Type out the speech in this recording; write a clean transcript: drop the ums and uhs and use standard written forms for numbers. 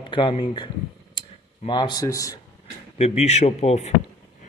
Upcoming Masses, the Bishop of